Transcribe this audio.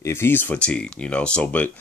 if he's fatigued, you know. So, but